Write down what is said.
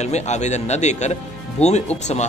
में आवेदन न देकर भूमि उप।